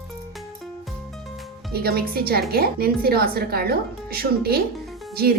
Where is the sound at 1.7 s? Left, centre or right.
Right.